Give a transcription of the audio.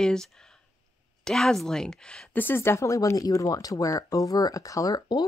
Is dazzling. This is definitely one that you would want to wear over a color, or